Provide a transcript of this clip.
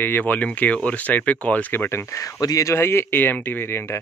ये वॉल्यूम के और उस साइड पे कॉल्स के बटन। और ये जो है ये AMT variant है।